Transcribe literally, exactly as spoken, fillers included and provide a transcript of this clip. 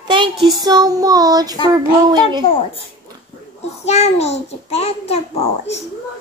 Thank you so much for blowing it. Vegetables. It's yummy, the vegetables.